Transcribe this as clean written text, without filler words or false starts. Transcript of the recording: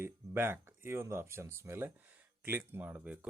Back ಈ ಒಂದು options ಮೇಲೆ ಕ್ಲಿಕ್ ಮಾಡಬೇಕು.